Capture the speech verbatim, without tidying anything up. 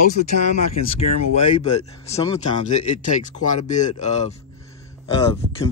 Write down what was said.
Most of the time I can scare them away, but some of the times it, it takes quite a bit of, of